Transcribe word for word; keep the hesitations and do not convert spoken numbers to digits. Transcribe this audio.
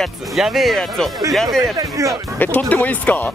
やつ、やべえやつを、やべえやつ。え、撮ってもいいっすか？